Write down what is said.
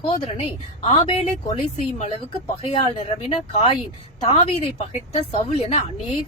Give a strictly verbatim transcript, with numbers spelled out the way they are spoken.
சகோதரனை ஆபேலை கொலை செய்யும் அளவுக்கு பகையால் நிரம்பின காயின், தாவீதை பகைத்த சவுல் என அநேக.